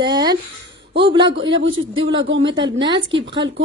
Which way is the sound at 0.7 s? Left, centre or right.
Right.